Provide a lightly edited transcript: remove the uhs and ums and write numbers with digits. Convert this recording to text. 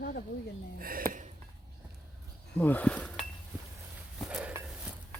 바다 보이겠네. 뭐.